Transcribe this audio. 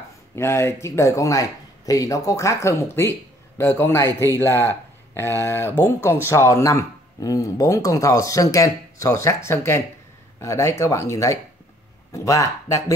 Chiếc đời con này thì nó có khác hơn một tí. Đời con này thì là bốn con sò nằm, bốn con thò sơn ken, sò sắt sơn ken. Đấy các bạn nhìn thấy. Và đặc biệt.